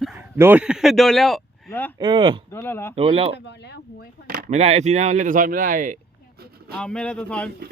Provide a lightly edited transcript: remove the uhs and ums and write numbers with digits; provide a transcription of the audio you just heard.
โดน โดนแล้ว เหรอ เออ โดนแล้วเหรอ โดนแล้ว บอกแล้วหวยค่อย ไม่ได้ไอ้ทีนะเล่นแต่ซอยไม่ได้ อ้าวไม่ได้ตัวซอย